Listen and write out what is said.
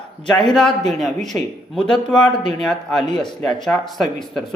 जाहिरात देण्याविषयी मुदतवाढ देण्यात आली असल्याच्या सविस्तर.